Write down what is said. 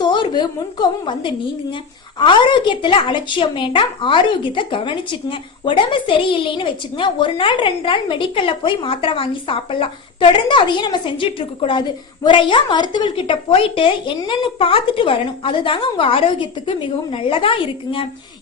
சோர்வு முன்கோபம் வந்து நீங்குங்க. ஆரோக்கியத்துல அலட்சியம் வேண்டாம். ஆரோக்கியத்தை கவனிச்சுக்குங்க. உடம்பு சரியில்லைன்னு வச்சுக்கோங்க, ஒரு நாள் ரெண்டு நாள் மெடிக்கல்ல போய் மாத்திரை வாங்கி சாப்பிடலாம். தொடர்ந்து அதையே நம்ம செஞ்சுட்டு இருக்க கூடாது. முறையா மருத்துவர்கிட்ட போயிட்டு என்னன்னு பார்த்துட்டு வரணும். அதுதாங்க உங்க ஆரோக்கியத்துக்கு மிகவும் நல்லதா இருக்குங்க.